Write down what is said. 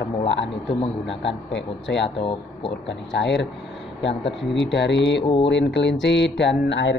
Permulaan itu menggunakan POC atau pupuk organik cair yang terdiri dari urin kelinci dan air.